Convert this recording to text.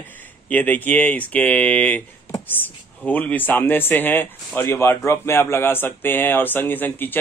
ये देखिए, इसके होल भी सामने से हैं और ये वार्डरोब में आप लगा सकते हैं और संग ही संग किचन।